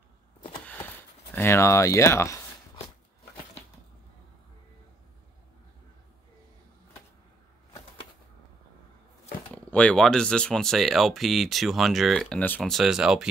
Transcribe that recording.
And yeah. Wait, why does this one say LP200 and this one says LP